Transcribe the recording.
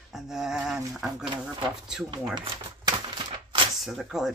And then I'm gonna rip off two more. So they call it.